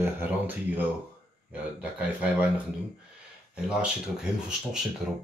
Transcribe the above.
Rand hier, ja, daar kan je vrij weinig aan doen. Helaas zit er ook heel veel stof zit erop.